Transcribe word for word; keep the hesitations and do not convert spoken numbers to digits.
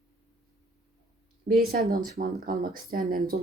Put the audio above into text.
Bireysel danışmanlık almak isteyenleriniz